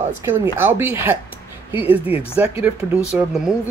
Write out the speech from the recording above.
It's killing me. Albie Hecht. He is the executive producer of the movie.